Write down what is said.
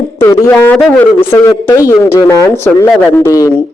தெரியாத ஒரு விஷயத்தை இன்று நான் சொல்ல வந்தேன்.